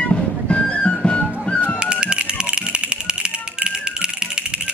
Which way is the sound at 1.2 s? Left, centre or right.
Left.